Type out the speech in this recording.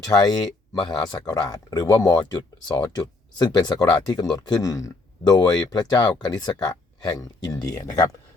ใช้มหาศักราชหรือว่ามจุดสจุดซึ่งเป็นศักราชที่กำหนดขึ้นโดยพระเจ้ากนิษกะแห่งอินเดียนะครับ